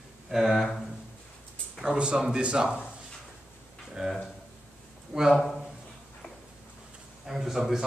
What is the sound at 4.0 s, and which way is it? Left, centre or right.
Speech, centre.